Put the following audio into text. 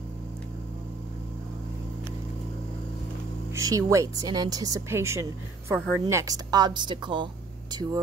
She waits in anticipation for her next obstacle to